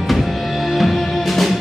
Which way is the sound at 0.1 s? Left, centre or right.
Centre.